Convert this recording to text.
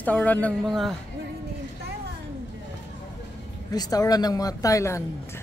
Restaurant ng mga Thailand.